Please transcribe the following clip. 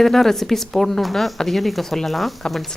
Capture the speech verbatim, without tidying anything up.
எதனா ரெசிபிஸ் போடணுன்னா அதையும் நீங்கள் சொல்லலாம் கமெண்ட்ஸ்.